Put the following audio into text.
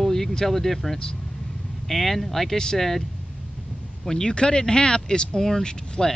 You can tell the difference. And like I said, when you cut it in half, it's orange flesh.